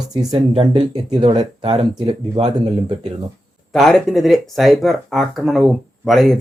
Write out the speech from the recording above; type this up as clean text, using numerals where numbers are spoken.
Season 2-ൽ എത്തിയതോടെ താരം ചില വിവാദങ്ങളിലും പെട്ടിരുന്നു. താരത്തിനെതിരെ സൈബർ ആക്രമണവും വളരെയധികം.